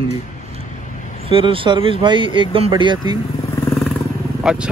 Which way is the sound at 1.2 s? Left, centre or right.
Centre.